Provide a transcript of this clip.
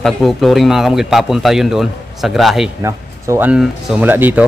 Pag-flooring mga kamukil, papunta yun doon sa grahe, no? So mula dito,